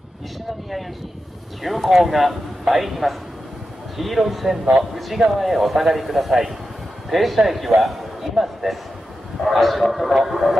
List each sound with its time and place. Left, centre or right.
1.6 s a man's voice: centre